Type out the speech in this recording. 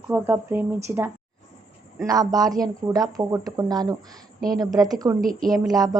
ఎక్కువగా ప్రేమించిన నా భార్యను కూడా పోగొట్టుకున్నాను. నేను బ్రతికుండి ఏమి లాభం?